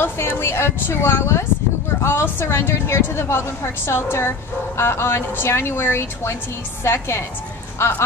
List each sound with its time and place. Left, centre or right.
0.0 s a woman's voice: left
0.4 s a woman's voice: left